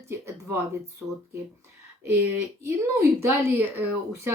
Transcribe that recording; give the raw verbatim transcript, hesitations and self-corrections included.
два відсотки. І, і, ну, і далі е, уся.